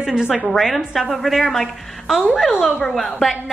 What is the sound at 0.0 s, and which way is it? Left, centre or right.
Speech, centre.